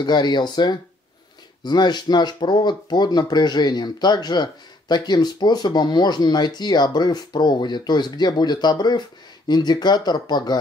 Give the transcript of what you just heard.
Загорелся. Значит, наш провод под напряжением. Также таким способом можно найти обрыв в проводе. То есть, где будет обрыв, индикатор погасит.